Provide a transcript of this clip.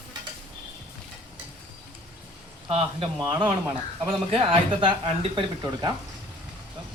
ആ, എന്റെ മണമാണ് മണം. അപ്പോൾ നമുക്ക് ആദ്യത്തെ അണ്ടിപ്പരിപ്പ് ഇട്ട് കൊടുക്കാം. അപ്പം.